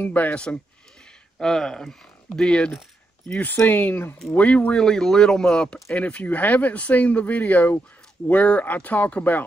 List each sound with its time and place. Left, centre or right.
0.0 s speech: centre
3.3 s speech: left
4.3 s speech: centre